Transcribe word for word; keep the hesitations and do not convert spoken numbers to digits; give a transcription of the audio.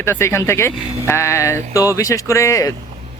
এখান থেকে। তো বিশেষ করে।